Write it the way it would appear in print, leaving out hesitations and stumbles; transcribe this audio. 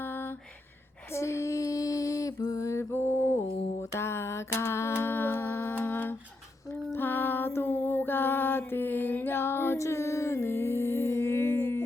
집을 보다가 파도가 들려주는.